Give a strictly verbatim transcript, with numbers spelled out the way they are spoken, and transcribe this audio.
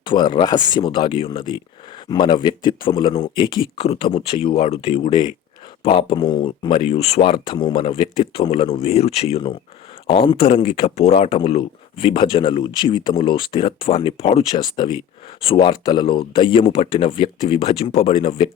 రహస్యము దాగి ఉన్నది. మన వ్యక్తిత్వములను ఏకీకృతము చేయువాడు దేవుడే. పాపము మరియు స్వార్థము మన వ్యక్తిత్వములను వేరు చేయును. ఆంతరంగిక పోరాటములు, విభజనలు జీవితములో స్థిరత్వాన్ని పాడు చేస్తవి. సువార్తలలో దయ్యము పట్టిన వ్యక్తి విభజింపబడిన వ్యక్తి.